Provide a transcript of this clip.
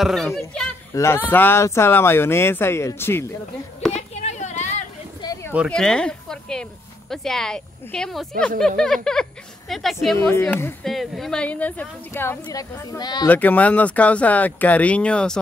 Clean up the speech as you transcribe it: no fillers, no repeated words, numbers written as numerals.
La salsa, la mayonesa y el chile. Yo ya quiero llorar, en serio. ¿Por qué? Porque, o sea, qué emoción. Neta, qué emoción ustedes. Imagínense, puchica, vamos a ir a cocinar. Lo que más nos causa cariño son